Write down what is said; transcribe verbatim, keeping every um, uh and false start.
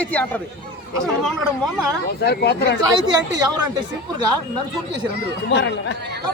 అంటది. అసలు మొన్న మొన్న నిజాయితీ అంటే ఎవరంటే సింపుల్ గా నన్ను ఫోన్ చేశారు అందరూ.